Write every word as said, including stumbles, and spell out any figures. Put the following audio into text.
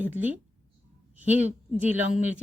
घेतली. ही जी लॉंग मिरची.